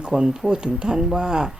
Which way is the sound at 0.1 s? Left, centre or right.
Centre.